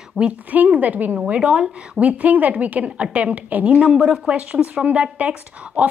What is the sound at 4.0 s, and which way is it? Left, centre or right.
A woman's voice, centre.